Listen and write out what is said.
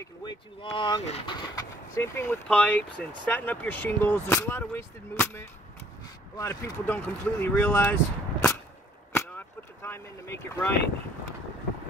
Taking way too long, and same thing with pipes and setting up your shingles. There's a lot of wasted movement. A lot of people don't completely realize. You know, I put the time in to make it right.